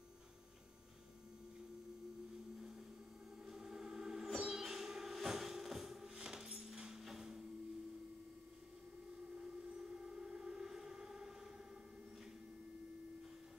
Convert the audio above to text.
(no speech)